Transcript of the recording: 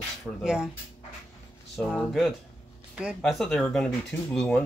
For the. Yeah. So we're good. Good. I thought there were going to be two blue ones.